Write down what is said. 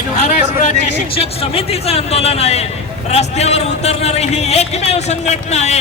महाराष्ट्र राज्य शिक्षक समितीचं आंदोलन आहे. रस्त्यावर उतरणारी ही एकमेव संघटना आहे.